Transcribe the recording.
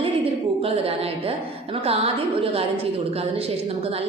രീതിയിൽ പൂക്കൾ തരാനായിട്ട് നമുക്ക് ആദ്യം ഒരു കാര്യം ചെയ്ത് കൊടുക്കുക. അതിനുശേഷം നമുക്ക് നല്ല